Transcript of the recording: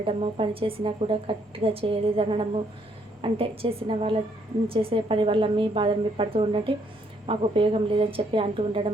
పని చేసినా కూడా కరెక్ట్గా చేయలేదు అనడము, అంటే చేసిన వాళ్ళ చేసే పని వల్ల మీ బాధలు మీరు పడుతూ ఉండండి, మాకు ఉపయోగం లేదని చెప్పి అంటూ ఉండడం.